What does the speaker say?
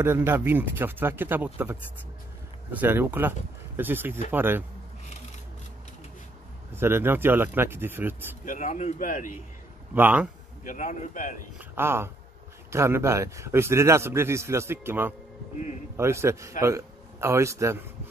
Den där vindkraftverket där borta faktiskt. Jag ser, jo, kolla. Det syns riktigt bra där. Så det har inte jag lagt märke till förut. Grannuberg. Va? Grannuberg. Ah, Granneberg. Ja, just det, det är där som det finns flera stycken, va? Mm. Ja, just det. Ja, just det.